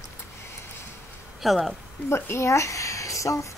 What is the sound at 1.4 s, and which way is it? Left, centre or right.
Speech, centre.